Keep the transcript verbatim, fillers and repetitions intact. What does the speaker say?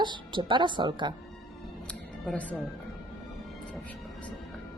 Czy parasolka? Parasolka. Zawsze parasolka.